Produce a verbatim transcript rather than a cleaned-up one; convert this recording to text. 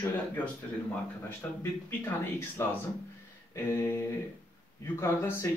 Şöyle gösterelim arkadaşlar. Bir, bir tane x lazım. Ee, yukarıda sekiz.